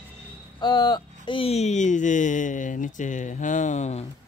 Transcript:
এই যে নিচে, হ্যাঁ।